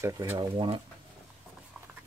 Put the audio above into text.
Exactly how I want it.